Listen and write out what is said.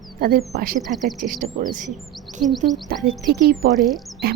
তাদের পাশে থাকার চেষ্টা করেছি, কিন্তু তাদের থেকেই পরে।